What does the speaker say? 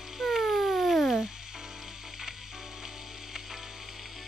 เออ